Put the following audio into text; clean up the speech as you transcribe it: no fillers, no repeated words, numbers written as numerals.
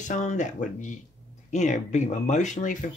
On that would, you know, be emotionally fulfilling.